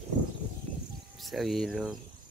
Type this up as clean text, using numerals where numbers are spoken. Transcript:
Sa ilog.